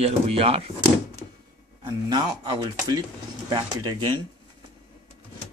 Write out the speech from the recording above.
Here we are, and now I will flip back it again.